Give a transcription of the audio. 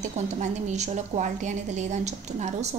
కొంతమంది మీషోలో క్వాలిటీ అనేది లేదని చెప్తున్నారు. సో